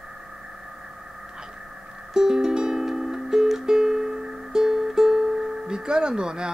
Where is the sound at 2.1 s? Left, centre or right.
Centre.